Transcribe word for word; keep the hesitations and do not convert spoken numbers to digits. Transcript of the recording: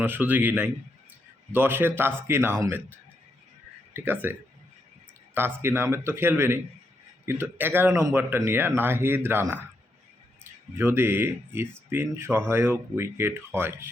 সুযোগই নাই। দশে তাসকিন আহমেদ, ঠিক আছে, তাসকিন আহমেদ তো খেলবেনই, কিন্তু এগারো নম্বরটা নিয়ে নাহিদ রানা, যদি স্পিন সহায়ক উইকেট হয়।